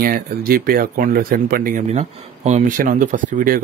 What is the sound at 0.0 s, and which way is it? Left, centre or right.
A man's voice, right.